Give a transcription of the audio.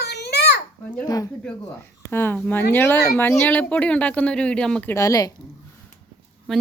ആ, മഞ്ഞൾപ്പൊടി ഉണ്ടാക്കുന്ന ഒരു വീഡിയോ നമുക്ക് ഇടാം അല്ലേ?